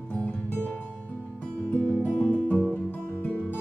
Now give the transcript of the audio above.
(no speech)